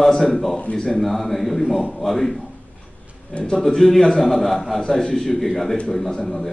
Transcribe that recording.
2007年よりも悪いと。ちょっと12月はまだ最終集計ができておりませんので。